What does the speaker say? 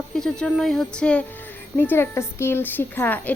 কিছুর জন্যই হচ্ছে নিজের একটা স্কিল শেখা।